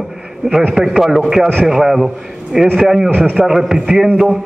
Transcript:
Respecto a lo que ha cerrado. Este año se está repitiendo.